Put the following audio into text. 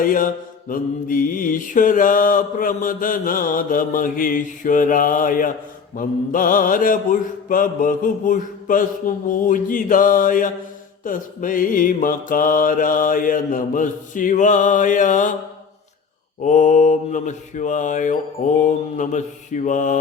നന്ദീശ്വര പ്രമദനാഥ മഹേശ്വരായ മന്ദാരപുഷ്പ ബഹുപുഷ്പ സുപൂജിതായ തസ്മൈ മകാരായ നമഃ ശിവായ. ഓം നമഃ ശിവായ. ഓം നമഃ ശിവായ.